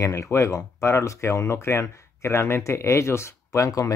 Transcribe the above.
En el juego, para los que aún no crean que realmente ellos puedan convencer.